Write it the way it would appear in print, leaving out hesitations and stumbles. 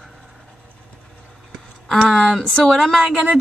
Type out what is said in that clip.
So what am I going to